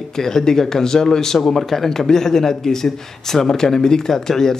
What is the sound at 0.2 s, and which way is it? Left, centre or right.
Speech, centre.